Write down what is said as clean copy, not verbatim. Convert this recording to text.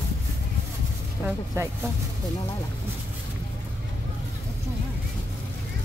Chạy quá. Để nó lại là.